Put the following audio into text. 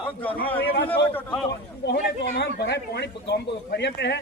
હું એ વાત કહું, કહું ને ચોમાસામાં ભરાય પાણી ગામ ફરિયા પહે.